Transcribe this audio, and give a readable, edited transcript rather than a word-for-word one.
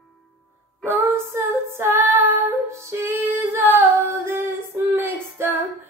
Most of the time she's all this mixed up.